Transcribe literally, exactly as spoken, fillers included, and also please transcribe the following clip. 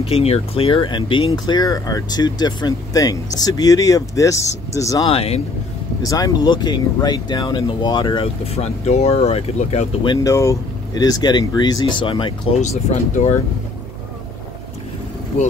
Thinking you're clear and being clear are two different things. That's the beauty of this design, is I'm looking right down in the water out the front door, or I could look out the window. It is getting breezy, so I might close the front door. We'll